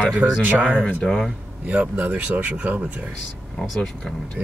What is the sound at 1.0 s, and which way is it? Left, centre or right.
Speech, centre.